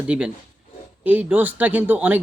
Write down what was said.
দিবেন। এই ডোজটা কিন্তু অনেক।